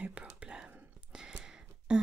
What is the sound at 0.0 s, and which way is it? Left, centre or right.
Whispering, centre.